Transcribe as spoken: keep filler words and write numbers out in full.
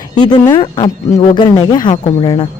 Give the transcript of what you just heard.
ಇದನ್ನು ಒಗ್ಗರಣೆಗೆ ಹಾಕೊಂಬಿಡೋಣ.